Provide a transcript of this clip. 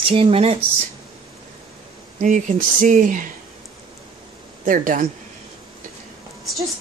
15 minutes, and you can see they're done. It's just